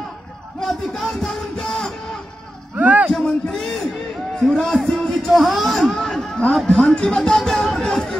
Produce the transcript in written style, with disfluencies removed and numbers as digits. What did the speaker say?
वो अधिकार था उनका। मुख्यमंत्री शिवराज सिंह जी चौहान, आप भांजी बताते हैं प्रदेश की।